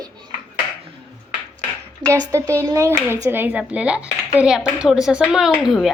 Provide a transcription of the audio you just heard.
जास्त तेल नाही घालायचं गाईज आपल्याला. तर हे आपण थोडंसं असं मळून घेऊया.